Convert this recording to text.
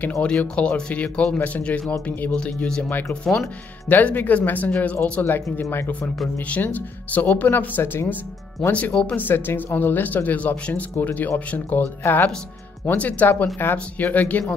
An audio call or video call, Messenger is not being able to use your microphone. That is because Messenger is also lacking the microphone permissions. So open up settings. Once you open settings, on the list of these options, go to the option called apps. Once you tap on apps, here again on